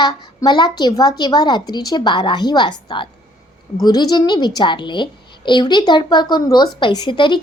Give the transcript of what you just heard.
मला केव्हा केव्हा रात्रीचे 12ही वाजतात. गुरुजींनी विचारले, एवढी धडपड करून रोज पैसे तरी.